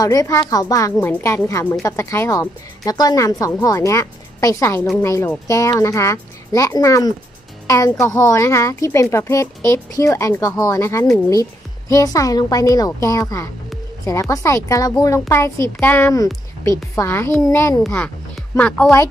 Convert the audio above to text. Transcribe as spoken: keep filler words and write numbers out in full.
ด้วยผ้าขาวบางเหมือนกันค่ะ เหมือนกับตะไคร้หอม แล้วก็นำสองห่อเนี้ยไปใส่ลงในโหลแก้วนะคะ และนำ แอลกอฮอล์นะคะ ที่เป็นประเภทเอทิลแอลกอฮอล์นะคะหนึ่งลิตร เทใส่ลงไปในโหลแก้วค่ะ เสร็จแล้วก็ใส่การบูรลงไปสิบกรัม ปิดฝาให้แน่นค่ะ หมักเอาไว้